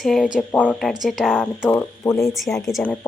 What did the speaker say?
যে পরোটার যেটা আমি তো বলেইছি আগে যে আমি।